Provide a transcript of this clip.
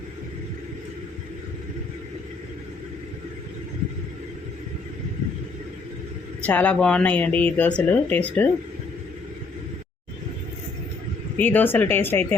చాలా బాగున్నాయండి ఈ దోశలు టేస్ట్. ఈ దోశల టేస్ట్ అయితే.